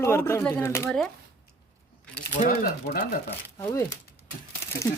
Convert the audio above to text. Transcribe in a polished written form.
ಬರ್ತಾ ಉಂಟು. ಮರೆ. ಬೊಡಾಂದತ. ಅವೇ.